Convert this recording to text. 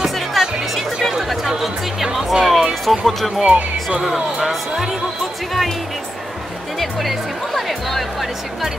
するタイプでシートベルトがちゃんとついてます。ああ、走行中も座れるんだね。座り心地がいいです。でね、これ背もたれがやっぱりしっかり。